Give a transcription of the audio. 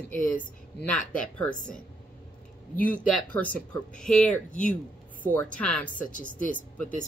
Is not that person. That person prepared you for a time such as this, for this.